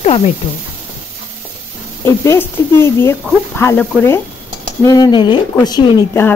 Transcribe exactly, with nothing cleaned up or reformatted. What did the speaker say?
Tomato. এই paste দিয়ে দিয়ে খুব ভালো করে নেড়ে নেড়ে কষিয়ে নিতে হবে।